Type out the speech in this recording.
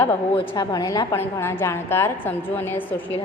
બહુ ઓછા ભણેલા પણ ઘણા જાણકાર, સમજુ અને સુશીલ.